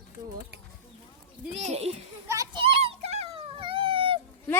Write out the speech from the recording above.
Окей. Качелька!